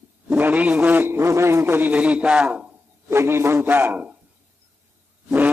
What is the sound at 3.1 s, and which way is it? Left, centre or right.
A man's voice, right.